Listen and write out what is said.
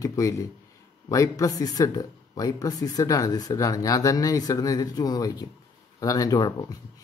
തെറ്റിപ്പോയില്ലേ? Y plus Z, Y plus Z ആണ്, ഇത് Z ആണ്. ഞാൻ തന്നെ ഇസഡ് എന്ന് എഴുതിയിട്ട് 2 എന്ന് വായിക്കും, അതാണ് എന്റെ കുഴപ്പം.